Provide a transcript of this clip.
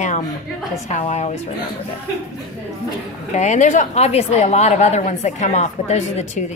M is how I always remembered it. Okay, and there's obviously a lot of other ones that come off, but those are the two that